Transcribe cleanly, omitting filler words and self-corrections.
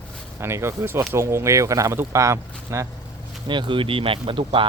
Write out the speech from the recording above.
อันนี้ก็คือสวดทรงองค์เอวขนาดบรรทุกปาล์มนะ นี่ก็คือ D-Max บรรทุกปาล์ม